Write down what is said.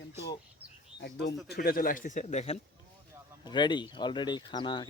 কিন্তু একদম ছুটে চলে আসতেছে, দেখেন রেডি অলরেডি খানা।